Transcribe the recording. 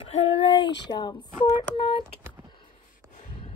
Play some Fortnite.